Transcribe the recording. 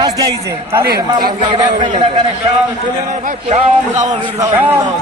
লাগিছে তাহলে।